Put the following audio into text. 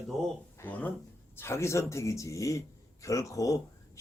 그거는 자기 선택이지 결코.